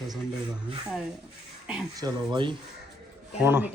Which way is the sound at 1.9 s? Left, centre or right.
Centre.